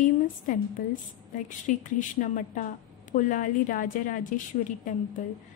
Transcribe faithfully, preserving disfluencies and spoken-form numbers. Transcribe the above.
Famous temples like Sri Krishna Mata, Polali Rajarajeshwari Temple.